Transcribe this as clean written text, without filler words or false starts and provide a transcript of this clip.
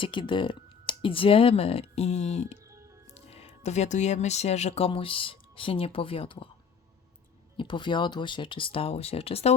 Kiedy idziemy i dowiadujemy się, że komuś się nie powiodło. Nie powiodło się, czy stało